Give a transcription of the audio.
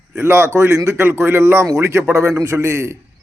எல்லா கோயில் இந்துக்கள் கோயிலெல்லாம் ஒழிக்கப்பட வேண்டும் சொல்லி.